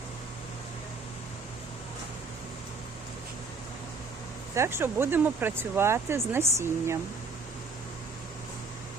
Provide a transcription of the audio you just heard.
Так що будемо працювати з насінням.